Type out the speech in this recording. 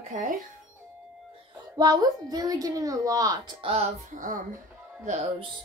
Okay. Wow, we're really getting a lot of those.